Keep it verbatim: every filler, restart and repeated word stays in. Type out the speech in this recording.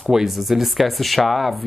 coisas. Ele esquece chave.